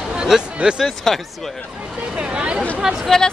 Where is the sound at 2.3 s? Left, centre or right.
Right.